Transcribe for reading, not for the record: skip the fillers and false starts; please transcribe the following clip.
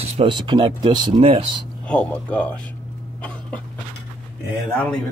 It's supposed to connect this and this. Oh my gosh. And I don't even